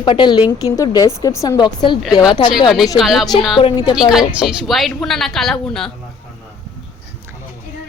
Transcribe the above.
পার্টের লিঙ্ক কিন্তু ডেসক্রিপশন বক্সে দেওয়া থাকবে, অবশ্যই চেক করে নিতে পারো। খাচ্ছিস, হোয়াইট ভুনা না কালা ভুনা?